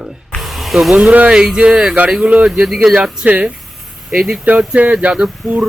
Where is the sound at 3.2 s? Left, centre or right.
Right.